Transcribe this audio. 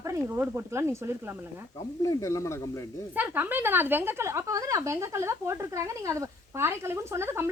அப்புறம் நீங்கள் ரோடு போட்டுக்கலாம் நீங்கள் சொல்லியிருக்கலாம் இல்லைங்க. கம்ப்ளைண்ட் என்ன madam complaint? Sir complaint நான் அது வெங்கக்கல், அப்போ வந்து நான் வெங்கக்கல் தான் போட்டிருக்காங்க. நீங்கள் அது பாறை கழிவுன்னு சொன்னது.